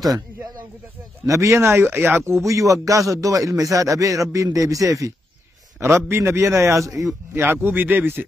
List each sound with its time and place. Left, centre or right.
1.2 s a man's voice: right
2.4 s a man's voice: right
7.5 s speech: right